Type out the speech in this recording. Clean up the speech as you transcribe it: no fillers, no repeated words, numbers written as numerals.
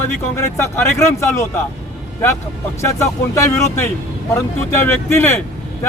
राष्ट्रवादी काँग्रेसचा कार्यक्रम चालू होता. त्या पक्षाचा कोणताही विरोध नाही, परंतु त्या व्यक्तीने त्या